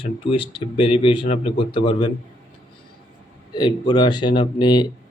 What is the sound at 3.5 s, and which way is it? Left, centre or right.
A man's voice, centre.